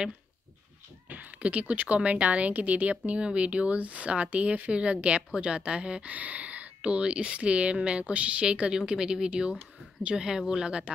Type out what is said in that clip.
क्योंकि कुछ कमेंट आ रहे हैं कि दीदी अपनी वीडियोस आती है फिर गैप हो जाता है, तो इसलिए मैं कोशिश यही कर रही हूँ कि मेरी वीडियो जो है वो लगातार।